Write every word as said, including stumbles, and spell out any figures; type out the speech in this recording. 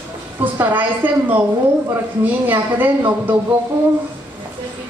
Постарай се много, бръкни някъде, много дълбоко.